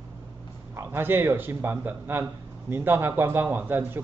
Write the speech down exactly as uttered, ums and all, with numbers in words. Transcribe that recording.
好，它现在有新版本，那您到它官方网站就。